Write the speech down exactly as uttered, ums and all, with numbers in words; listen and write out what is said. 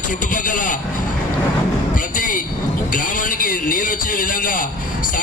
చుట్టుపక్కల ప్రతి గ్రామానికి నీరు వచ్చే విధంగా.